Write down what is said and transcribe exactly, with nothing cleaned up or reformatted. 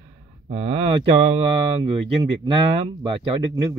à, cho người dân Việt Nam và cho đất nước.